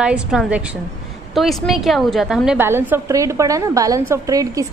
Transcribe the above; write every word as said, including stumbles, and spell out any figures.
Transaction. तो इसमें क्या हो जाता है, हमने balance of trade पढ़ा ना, balance of trade किस।